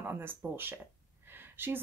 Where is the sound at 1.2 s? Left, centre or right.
Right.